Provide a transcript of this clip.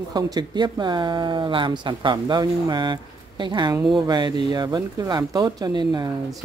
Không trực tiếp làm sản phẩm đâu, nhưng mà khách hàng mua về thì vẫn cứ làm tốt, cho nên là.